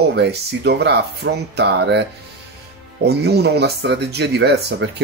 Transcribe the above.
Dove si dovrà affrontare ognuno una strategia diversa, perché